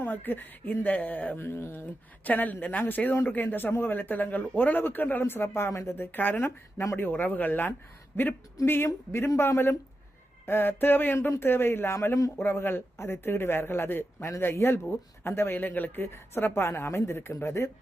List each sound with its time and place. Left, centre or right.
0.0 s a man's voice: left
1.4 s a man's voice: left
2.2 s a man's voice: left
5.7 s speech: left
6.0 s a man's voice: left
10.4 s a man's voice: left
16.1 s a man's voice: left